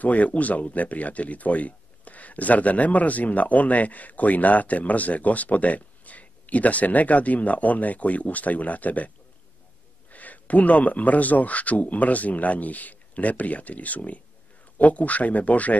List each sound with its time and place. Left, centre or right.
0.0 s speech: left
10.1 s speech: left